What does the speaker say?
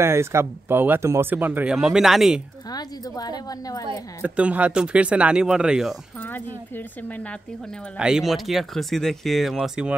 इसका बउआ तो मौसी बन रही है, मम्मी नानी। हाँ जी, दोबारा बनने वाले हैं। तो तुम फिर से नानी बन रही हो। हाँ जी, फिर से मैं नाती होने वाला। आई मोटकी का खुशी देखिए, मौसी।